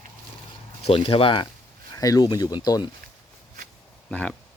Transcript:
สนแค่ว่าให้ลูกมันอยู่บนต้น นะครับ